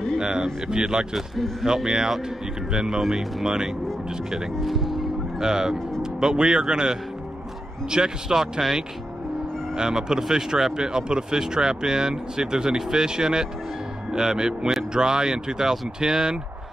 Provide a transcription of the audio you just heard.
If you'd like to help me out, you can Venmo me money. I'm just kidding. But we are gonna check a stock tank. I put a fish trap in. I'll put a fish trap in, see if there's any fish in it. It went dry in 2010.